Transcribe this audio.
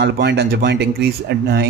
4 point 5 point increase.